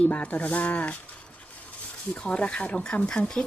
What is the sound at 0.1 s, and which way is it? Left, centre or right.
Speech, left.